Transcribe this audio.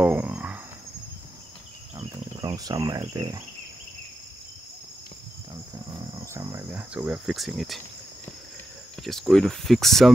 Something is wrong somewhere there. Something wrong somewhere there. So we are fixing it. Just going to fix some.